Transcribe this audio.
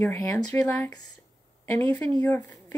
Your hands relax, and even your